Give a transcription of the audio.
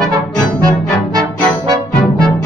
(no speech)